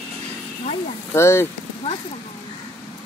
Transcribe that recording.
भैया। है। हंस रहा है।